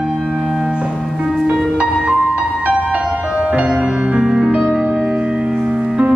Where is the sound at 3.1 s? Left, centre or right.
Centre.